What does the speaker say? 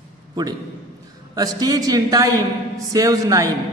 पुढे, A stitch in time saves nine.